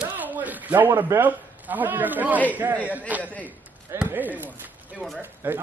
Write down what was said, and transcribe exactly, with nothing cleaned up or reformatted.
Y'all want a bell? I hope you got that eight. Eight, that's eight, that's eight. Eight. Eight, one. Eight, one, right? Eight.